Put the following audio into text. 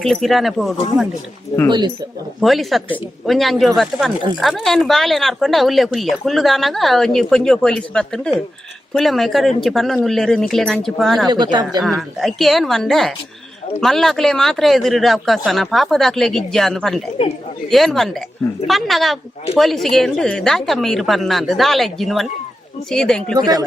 ಪಿರಾನೆ ಪೋಡು ಬಂದಿರು police ಅತ್ತು ಒಂಜಿ ಅಂಜೋ ಬತ್ತು ಬಂದು ಅವ ಏನು ಬಾಲೆ ನಾರ್ಕೊಂಡ ಉಲ್ಲೆ ಕುಲ್ಯ ಕುಲ್ಲುದಾನಾಗ ಒಂಜಿ ಪೊಂಜೋ ಪೊಲೀಸ್ ಬತ್ತುಂಡು ತುಲೆ ಮೈಕಡೆ ಇಂಚಿ ಪನ್ನೊಂದು ಉಲ್ಲೇರು ನಿಕ್ಲೆ ಅಂಚಿ ಪಾರ ಅಕ್ಕಿ ಏನ್ ಬಂಡೆ ಮಲ್ಲಾಕ್ಲೆ ಮಾತ್ರ ಎದುರು ಅವಕಾಶನ ಪಾಪದಾಕ್ಲೆ ಗಿಜ್ಜ ಅಂದ್ ಪಂಡೆ. ಏನ್ ಪಂಡೆ ಪನ್ನಾಗ ಪೊಲೀಸಿಗೆ ಎಂದು ದಾಯ್ತಮ್ಮ ಇರು ಪನ್ನ ಅಂದು ದಾಲ ಎಜ್ಜಿನ ಬಂಡೆ ಸೀದಾ ಎಂಕ್ಲು.